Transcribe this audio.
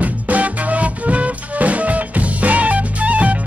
(no speech)